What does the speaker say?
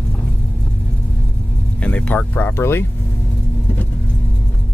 And they park properly.